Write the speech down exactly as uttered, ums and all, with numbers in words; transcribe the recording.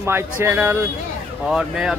My channel. और मैं।